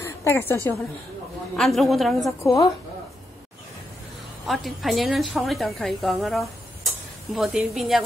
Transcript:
Tai kaisa si andro gundro wngjak kho. Otit phainai no songnai tongkha iko ang oro. Bo tini bini.